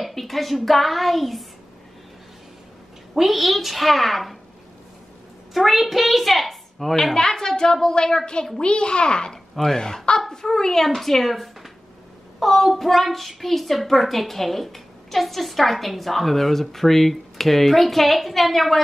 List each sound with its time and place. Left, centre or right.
0.0 s a sound: centre
0.7 s a woman's voice: centre
3.2 s a woman's voice: centre
5.5 s a child's voice: centre
7.2 s a child's voice: centre